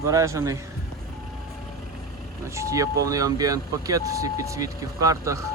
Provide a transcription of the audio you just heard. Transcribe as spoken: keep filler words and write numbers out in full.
Збережений. Значить, є повний амбієнт пакет, всі підсвітки в картах.